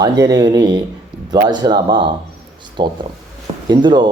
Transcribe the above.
ఆంజనేయుని ద్వాదశనామ స్తోత్రం. ఇందులో.